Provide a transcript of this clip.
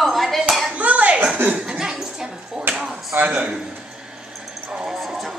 I didn't have Lily! I'm not used to having four dogs. I know you're not.